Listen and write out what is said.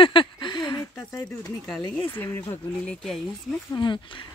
क्योंकि है ना इतना सा ही दूध निकालेंगे, इसलिए मैंने भगोनी लेके आई हूँ इसमें।